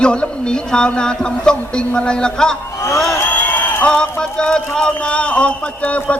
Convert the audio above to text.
โยชน์แล้วมึงหนีชาวนาทำส้มติงอะไรล่ะคะ ออกมาเจอชาวนาออกมาเจอประ